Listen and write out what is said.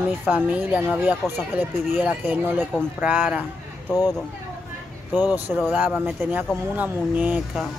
Mi familia, no había cosa que le pidiera que él no le comprara. Todo, todo se lo daba. Me tenía como una muñeca.